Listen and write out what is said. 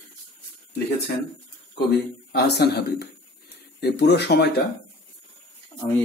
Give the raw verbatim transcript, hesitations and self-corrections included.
লিখেছেন কবি আহসান হাবিব। এই পুরো সময়টা আমি।